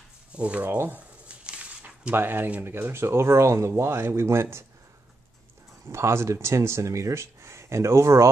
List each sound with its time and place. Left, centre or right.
0.3 s speech: right
0.7 s a sound: right
1.4 s dog: right
2.1 s speech: right
5.9 s speech: right